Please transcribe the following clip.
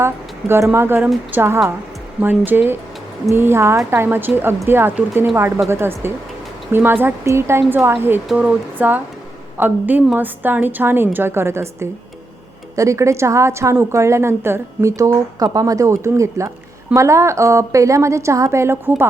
गरमागरम चहा म्हणजे मी ह्या टायमाची अगदी आतुरतेने वाट बघत असते. मी माझा टी टाईम जो आहे तो रोजचा अगदी मस्त आणि छान एन्जॉय करत असते. तर इकडे चहा छान उकळल्यानंतर मी तो कपामध्ये ओतून घेतला. मला पेल्यामध्ये चहा प्यायला खूप.